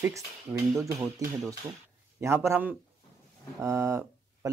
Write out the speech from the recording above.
Fix window जो होती है दोस्तों, यहाँ पर हम।